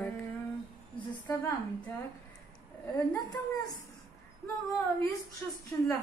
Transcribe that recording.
Zestawami, tak? Natomiast no, jest przestrzeń dla